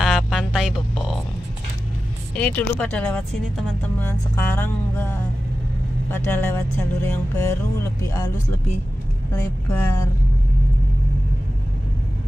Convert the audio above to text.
Pantai Bepong. Ini dulu pada lewat sini teman-teman, sekarang enggak, pada lewat jalur yang baru, lebih halus, lebih lebar.